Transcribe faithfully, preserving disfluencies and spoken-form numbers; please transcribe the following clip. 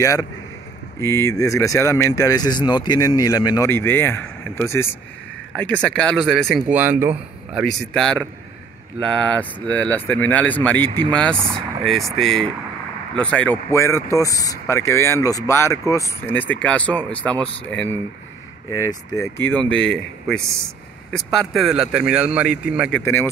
Y desgraciadamente a veces no tienen ni la menor idea. Entonces hay que sacarlos de vez en cuando a visitar las, las terminales marítimas, este, los aeropuertos, para que vean los barcos. En este caso estamos en este, aquí donde pues es parte de la terminal marítima que tenemos.